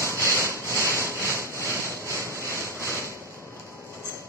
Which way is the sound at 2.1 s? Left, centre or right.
Right.